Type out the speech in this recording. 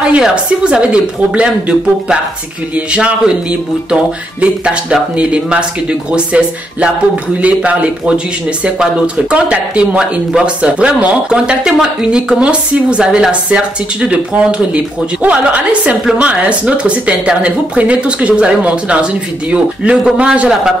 Ailleurs, si vous avez des problèmes de peau particuliers, genre les boutons, les taches d'acné, les masques de grossesse, la peau brûlée par les produits, je ne sais quoi d'autre, contactez-moi inbox. Vraiment, contactez-moi uniquement si vous avez la certitude de prendre les produits. Ou alors, allez simplement sur notre site internet, vous prenez tout ce que je vous avais montré dans une vidéo. Le gommage à la papaye.